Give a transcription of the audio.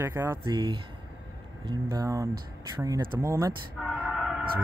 Check out the inbound train at the moment as we